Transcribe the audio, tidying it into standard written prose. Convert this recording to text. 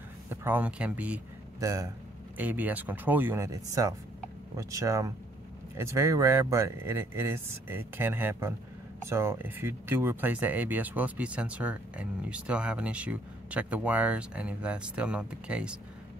The problem can be the ABS control unit itself, which it's very rare, but it can happen. So if you do replace the ABS wheel speed sensor and you still have an issue, check the wires, and if that's still not the case,